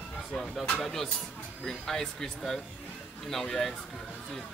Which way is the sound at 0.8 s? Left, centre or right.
Centre.